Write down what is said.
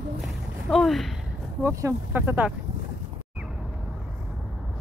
Ой, в общем, как-то так.